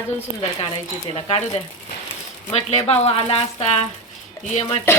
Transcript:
अजून सुंदर काढायची तिला, काढू द्या. म्हटले भाऊ आला असता ये म्हटले.